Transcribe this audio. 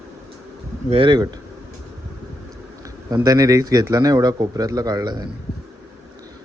Very good. पण त्याने risk घेतला ना, एवढा कोपऱ्यातला काढला त्याने.